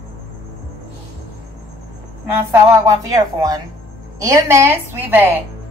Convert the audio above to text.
Now, so I want for your phone. Hear me, suivez.